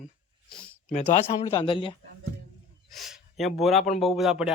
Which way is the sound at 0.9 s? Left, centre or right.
Centre.